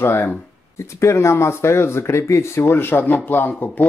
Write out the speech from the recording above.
И теперь нам остается закрепить всего лишь одну планку по